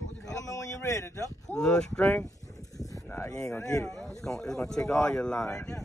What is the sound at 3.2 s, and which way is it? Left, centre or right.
Speech, left.